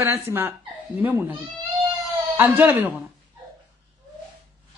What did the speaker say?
Sima nin bɛ mun na? A ni jɔn de bɛ ɲɔgɔn na?